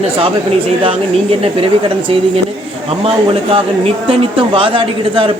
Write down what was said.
சாபப்பிணி செய்தாங்க, நீங்கள் என்ன பிறவி கடன் செய்தீங்கன்னு அம்மா உங்களுக்காக நித்த நித்தம் வாதாடிக்கிட்டு தான் இருப்பாங்க.